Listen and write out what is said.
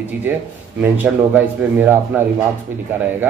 चीज़ें मेंशन होगा, इसमें मेरा अपना रिमार्क्स भी लिखा रहेगा।